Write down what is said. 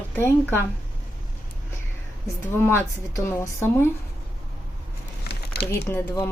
Жовтенька з двома цвітоносами, квітне двома.